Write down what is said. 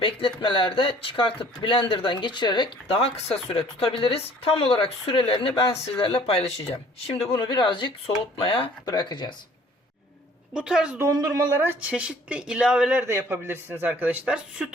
Bekletmelerde çıkartıp blenderdan geçirerek daha kısa süre tutabiliriz. Tam olarak sürelerini ben sizlerle paylaşacağım. Şimdi bunu birazcık soğutmaya bırakacağız. Bu tarz dondurmalara çeşitli ilaveler de yapabilirsiniz arkadaşlar. Süt